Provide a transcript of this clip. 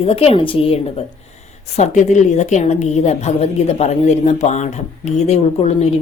ഇതൊക്കെയാണ് ചെയ്യേണ്ടത്. സത്യത്തിൽ ഇതൊക്കെയാണ് ഗീത, ഭഗവത്ഗീത പറഞ്ഞു തരുന്ന പാഠം. ഗീത ഉൾക്കൊള്ളുന്ന ഒരു